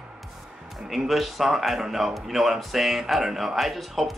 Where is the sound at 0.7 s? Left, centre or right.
Centre.